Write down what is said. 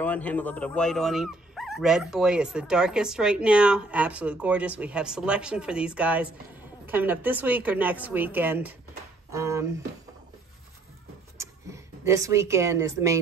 On him, a little bit of white on him. Red Boy is the darkest right now. Absolutely gorgeous. We have selection for these guys coming up this week or next weekend. This weekend is the main